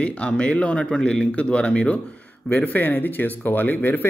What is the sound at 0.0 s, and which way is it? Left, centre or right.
Speech, centre.